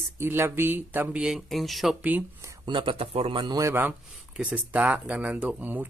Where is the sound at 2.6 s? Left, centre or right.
Right.